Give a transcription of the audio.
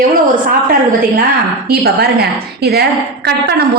எவ்வளோ ஒரு சாஃப்டாக இருக்குது பார்த்தீங்களா? இப்போ பாருங்க, இதை கட் பண்ணும்போது.